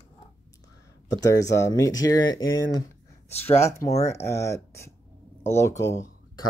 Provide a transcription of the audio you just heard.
But there's a meet here in Strathmore at a local car.